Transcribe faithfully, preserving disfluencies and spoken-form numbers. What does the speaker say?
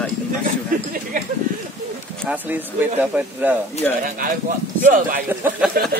Ini Mas Johan. Asli sepeda federal. Iya. Barangkali kok dol payu.